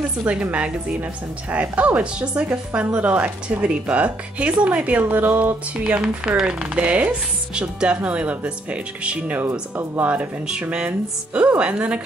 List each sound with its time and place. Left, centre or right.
0.3 s speech: right
5.9 s speech: centre
9.4 s speech: right
10.6 s speech: right